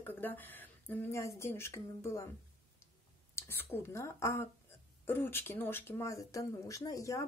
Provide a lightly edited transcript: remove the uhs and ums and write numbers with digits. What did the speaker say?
Когда у меня с денежками было скудно, а ручки, ножки мазать-то нужно, я